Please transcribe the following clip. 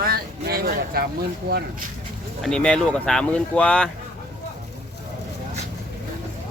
แม่ลูกก็30,000กว่าน่ะ อันนี้แม่ลูกก็30,000กว่า